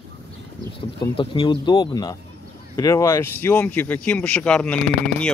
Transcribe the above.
Чтобы там так неудобно. Прерываешь съемки, каким бы шикарным ни